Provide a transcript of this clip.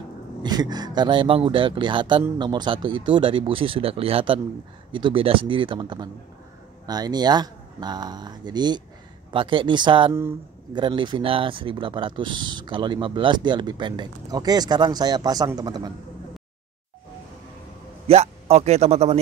Karena emang udah kelihatan nomor 1 itu dari busi sudah kelihatan itu beda sendiri teman-teman. Nah ini ya. Nah jadi pakai Nissan Grand Livina 1800, kalau 15 dia lebih pendek. Oke, sekarang saya pasang teman-teman. Ya, oke teman-teman.